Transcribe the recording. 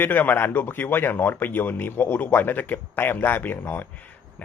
ด้วยกันมานานด้วยผมคิดว่าอย่างน้อยไปเยือนวันนี้เพราะอุรุกวัยน่าจะเก็บแต้มได้เป็นอย่างน้อย